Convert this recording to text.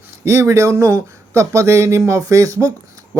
ಈ ವಿಡಿಯೋವನ್ನು ತಪ್ಪದೇ ನಿಮ್ಮ ಫೇಸ್ಬುಕ್.